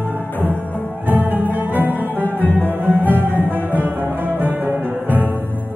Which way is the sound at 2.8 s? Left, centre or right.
Right.